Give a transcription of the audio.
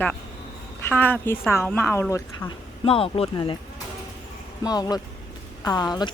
กับ พาพี่สาวมาเอารถค่ะ มาออกรถนั่นแหละ มาออกรถ รถ